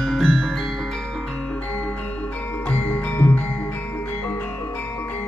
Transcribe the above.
(no speech)